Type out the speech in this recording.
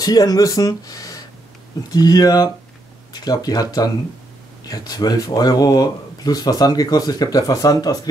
Müssen. Die hier, ich glaube, die hat dann ja, 12 Euro plus Versand gekostet. Ich glaube, der Versand aus